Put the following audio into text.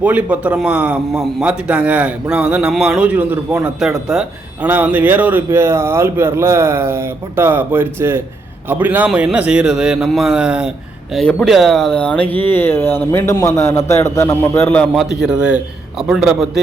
போலி பத்திரமாக மாற்றிட்டாங்க அப்படின்னா வந்து நம்ம அனுபவிச்சுட்டு வந்திருப்போம் நத்த இடத்த. ஆனால் வந்து வேற ஒரு ஆள் பேரில் பட்டா போயிடுச்சு அப்படின்னா நம்ம என்ன செய்கிறது? நம்ம எப்படி அதை அணுகி அந்த மீண்டும் அந்த நத்த இடத்த நம்ம பேரில் மாற்றிக்கிறது அப்படின்ற பற்றி.